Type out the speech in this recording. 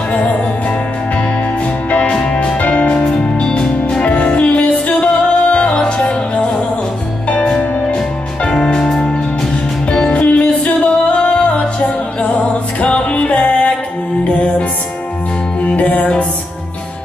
Mr. Bojangles, Mr. Bojangles, come back and dance, dance.